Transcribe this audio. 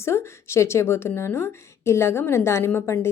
Share చేయబోతున్నాను. ఇలాగా మనం దానిమ్మ పండు.